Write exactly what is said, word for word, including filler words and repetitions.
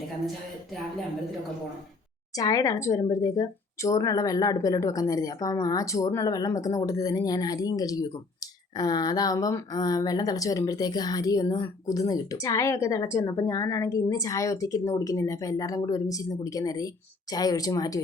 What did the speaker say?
കാരണം വെച്ചാൽ രാവിലെ അമ്പലത്തിലൊക്കെ പോകണം. ചായ തിളച്ച് വരുമ്പോഴത്തേക്ക് ചോറിനുള്ള വെള്ളം അടുപ്പിലോട്ട് വെക്കാൻ കരുതി. അപ്പം ആ ചോറിനുള്ള വെള്ളം വെക്കുന്ന കൂട്ടത്തിൽ തന്നെ ഞാൻ അരിയും കഴുകി വെക്കും. അതാകുമ്പം വെള്ളം തിളച്ച് വരുമ്പോഴത്തേക്ക് അരി ഒന്ന് കുതിർന്ന് കിട്ടും. ചായയൊക്കെ തിളച്ച് വന്നപ്പോൾ ഞാനാണെങ്കിൽ ഇന്ന് ചായ ഒറ്റയ്ക്ക് ഇരുന്ന് കുടിക്കുന്നില്ല. അപ്പോൾ എല്ലാവരും കൂടി ഒരുമിച്ചിരുന്ന് കുടിക്കാൻ കരുതി ചായ ഒഴിച്ച് മാറ്റി.